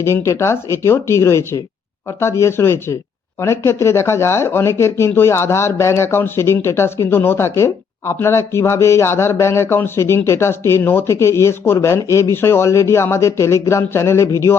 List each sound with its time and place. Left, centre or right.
0.0 s speech: left